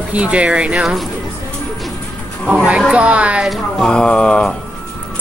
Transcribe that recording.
PJ right now. Oh my god.